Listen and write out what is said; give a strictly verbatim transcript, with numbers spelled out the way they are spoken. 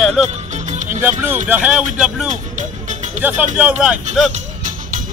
Look, in the blue, the hair with the blue. Just on your right, look.